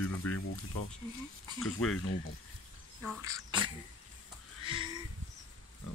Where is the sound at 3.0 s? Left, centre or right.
Centre.